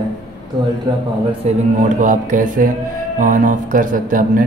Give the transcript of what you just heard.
तो ultra power saving mode को आप कैसे ऑन ऑफ कर सकते हैं अपने।